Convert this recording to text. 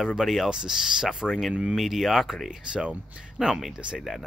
Everybody else is suffering in mediocrity. So, I don't mean to say that.